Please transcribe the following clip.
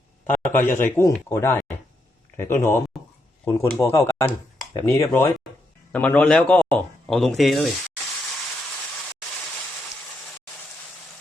ถ้าใครจะใส่กุ้งก็ได้ ใส่ต้นหอม คนๆพอเข้ากัน แบบนี้เรียบร้อย น้ำมันร้อนแล้วก็เอาลงเทเลย